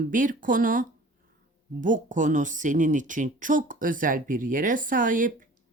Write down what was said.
Bir konu, bu konu senin için çok özel bir yere sahip.